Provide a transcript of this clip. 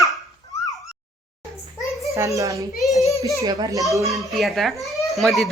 चाललो आम्ही. अशा पिशव्या भरल्या दोन आणि ती आता मध्ये.